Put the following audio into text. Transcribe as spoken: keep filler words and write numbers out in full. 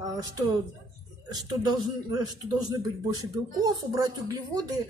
что, что, должны, что должны быть больше белков, убрать углеводы.